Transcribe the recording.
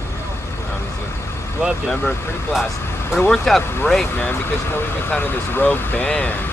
He's a Loved it. Member of Critic Blast. But it worked out great, man, because, you know, we've been kind of this rogue band.